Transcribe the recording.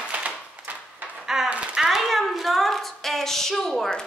I am not sure.